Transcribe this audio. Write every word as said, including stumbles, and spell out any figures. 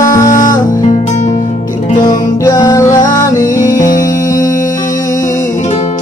Kitong jalani.